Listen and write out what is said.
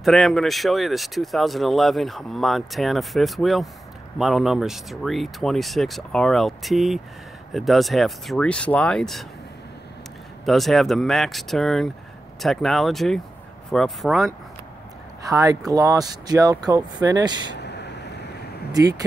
Today I'm going to show you this 2011 Montana fifth wheel. Model number is 326 RLT. It does have three slides. It does have the MaxTurn technology for up front. High gloss gel coat finish.